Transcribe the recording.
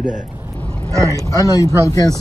That. All right, I know you probably can't see.